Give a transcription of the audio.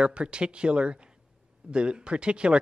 The particular